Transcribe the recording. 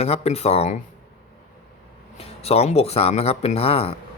นะครับเป็น2 2บวก3นะครับเป็น5